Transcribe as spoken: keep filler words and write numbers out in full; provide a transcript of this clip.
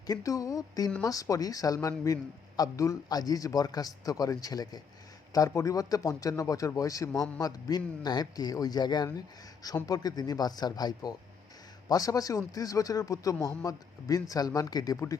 কিন্তু তিন মাস পরই সালমান বিন আব্দুল আজিজ বরখাস্ত করেন ছেলেকে। তার পরিবর্তে পঞ্চান্ন বছর বয়সী মোহাম্মদ বিন নায়েফকে ওই জায়গায় আনেন। সম্পর্কে তিনি বাদশার ভাইপো। পাশাপাশি উনত্রিশ বছরের পুত্র মোহাম্মদ বিন সালমানকে ডেপুটি।